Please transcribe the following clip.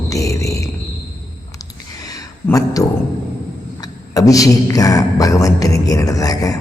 ಮತ್ತು ಅಭಿಷೇಕ ಭಗವಂತನಿಗೆ ನಡೆದಾಗ.